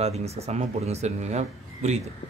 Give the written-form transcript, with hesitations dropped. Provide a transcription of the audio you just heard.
வராதிங்க சார், செம்ம போடுங்க சார். நீங்கள் புரியுது.